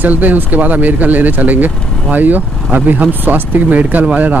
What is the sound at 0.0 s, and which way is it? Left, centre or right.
Speech, right.